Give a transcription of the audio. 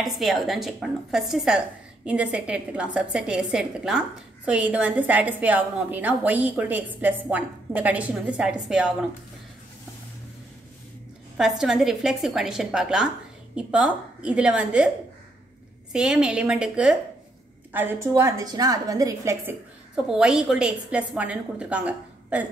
Satisfy ஆகுதான்னு check பண்ணணும். First இந்த செட் எடுத்துக்கலாம், சப்செட் எஸ் எடுத்துக்கலாம். ஸோ இது வந்து சாட்டிஸ்ஃபை ஆகணும் அப்படின்னா y equal to x plus 1 இந்த கண்டிஷன் வந்து சாட்டிஸ்ஃபை ஆகணும். ஃபஸ்ட்டு வந்து ரிஃப்ளெக்சிவ் கண்டிஷன் பார்க்கலாம். இப்போ இதில் வந்து சேம் எலிமெண்ட்டுக்கு அது ட்ரூவாக இருந்துச்சுன்னா அது வந்து ரிஃப்ளெக்சிவ். ஸோ இப்போ y equal to x plus 1ன்னு கொடுத்துருக்காங்க. இப்போ